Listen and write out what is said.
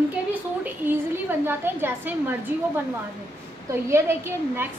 उनके भी suit easily बन जाते हैं, जैसे मर्जी वो बनवा दें। तो ये देखिए नेक्स्ट।